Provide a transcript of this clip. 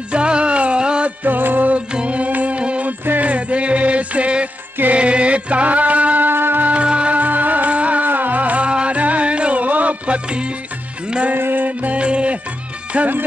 जा तो गूंट देश के कारण ओ पति। नए नए छंद।